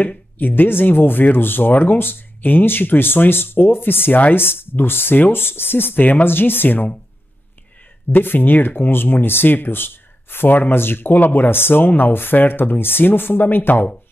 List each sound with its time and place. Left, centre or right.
0.4 s speech: left
8.1 s speech: left